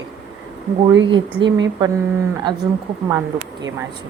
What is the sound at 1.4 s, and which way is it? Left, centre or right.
Speech, right.